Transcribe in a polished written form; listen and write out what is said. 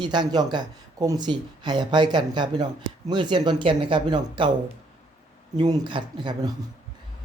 ทางช่องก็คงสิให้อภัยกันครับพี่น้องมือเซียนขอนแก่นนะครับพี่น้องเก่า ยุงกัดนะครับพี่น้อง